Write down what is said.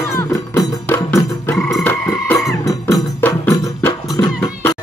(no speech)